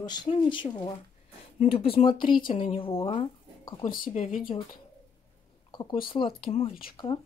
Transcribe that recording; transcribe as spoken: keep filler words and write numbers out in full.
Ну ничего. Ну да посмотрите на него, а. Как он себя ведет. Какой сладкий мальчик, а.